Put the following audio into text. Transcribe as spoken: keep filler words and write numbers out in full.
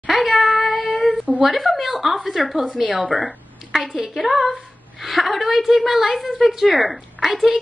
Hi guys! What if a male officer pulls me over? I take it off. How do I take my license picture? I take